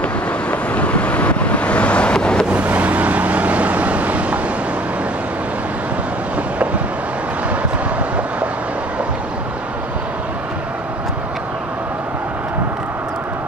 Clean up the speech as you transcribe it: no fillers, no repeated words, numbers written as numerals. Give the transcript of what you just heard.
(no speech)